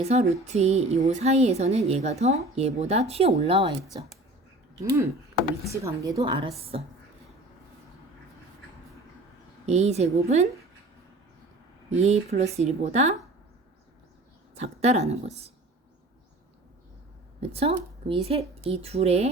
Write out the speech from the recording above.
루트 2 요 사이에서는 얘가 더 얘보다 튀어 올라와 있죠. 위치 관계도 알았어. A제곱은 2a 플러스 1보다 작다라는 거지. 그쵸? 그럼 이 둘의